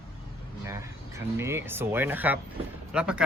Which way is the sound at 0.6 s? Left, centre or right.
Centre.